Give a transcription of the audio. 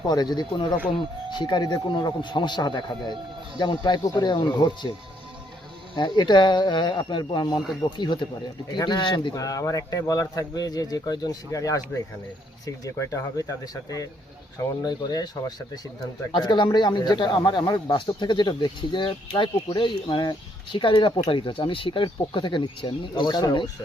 পরে যদি কোনো রকম শিকারীদের কোনো রকম সমস্যা দেখা দেয়, যেমন প্রায় পুকুরে এমন ঘটছে, এটা আপনার মন্তব্য কি হতে পারে? আপনি কি এখানে ডিসিশন দিতে পারেন? আমার একটাই বলার থাকবে যে যে কয়জন শিকারী আসবে এখানে, সিট যে কয়টা হবে তাদের সাথে সমন্বয় করে সবার সাথে সিদ্ধান্ত একটা। আজকাল আমি যেটা আমার আমার বাস্তব থেকে যেটা দেখছি যে প্রায় পুকুরেই মানে শিকারীরা প্রতারিত হচ্ছে। আমি শিকারের পক্ষ থেকে নিচ্ছি আমি এই কারণে।